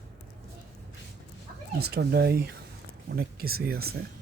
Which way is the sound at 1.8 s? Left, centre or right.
Right.